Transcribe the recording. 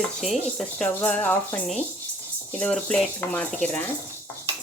இப்போ ஸ்டவ்வை ஆஃப் பண்ணி இதை ஒரு பிளேட்டுக்கு மாற்றிக்கிறேன்.